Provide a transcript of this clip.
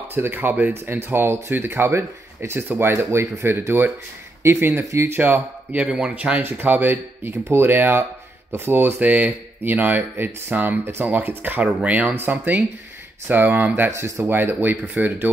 To the cupboards and tile to the cupboard. It's just the way that we prefer to do it. If in the future you ever want to change the cupboard, you can pull it out. The floor's there, you know, it's not like it's cut around something. So that's just the way that we prefer to do